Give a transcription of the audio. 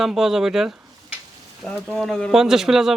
দাম পাওয়া যাবে এটার? তা তো মনে করো 50 প্লাস।